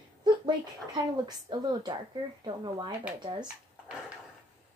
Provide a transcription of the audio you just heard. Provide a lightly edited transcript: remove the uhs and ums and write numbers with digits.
Loot Lake kind of looks a little darker. Don't know why, but it does.